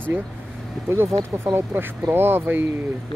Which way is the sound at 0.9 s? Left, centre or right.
Right.